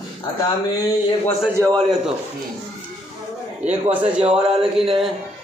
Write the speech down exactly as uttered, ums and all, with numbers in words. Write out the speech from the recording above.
आता आम्ही एक वाजता जेवायला येतो. एक वाजता जेवायला आलं की नाही.